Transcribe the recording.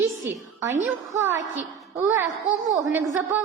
Лісі, ані в хаті легко вогник запалити.